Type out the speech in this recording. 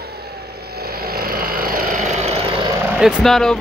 It's not over.